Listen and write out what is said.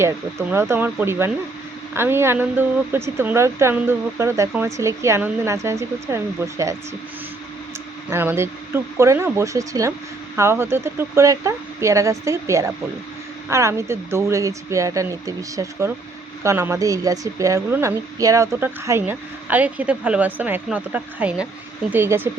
করো, তোমরাও তো আমার পরিবার না। আমি আনন্দ উপভোগ করছি, তোমরাও একটু আনন্দ উপভোগ করো। দেখো আমার ছেলে কি আনন্দে নাচানাচি করছে, আর আমি বসে আছি। আর আমাদের টুক করে না বসেছিলাম, হাওয়া হতে হতে টুক করে একটা পেয়ারা গাছ থেকে পেয়ারা পড়লো। আর আমি তো দৌড়ে গেছি পেয়ারাটা নিতে, বিশ্বাস করো। কারণ আমাদের এই গাছের পেয়ারাগুলো না, আমি পেয়ারা অতটা খাই না, আগে খেতে ভালোবাসতাম, এখন অতটা খাই না, কিন্তু এই গাছের।